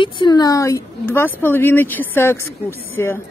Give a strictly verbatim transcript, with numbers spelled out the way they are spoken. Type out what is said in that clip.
Приблизительно два с половиной часа экскурсия.